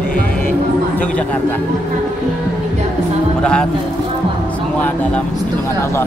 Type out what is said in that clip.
Di Yogyakarta. Mudah-mudahan semua dalam lindungan Allah.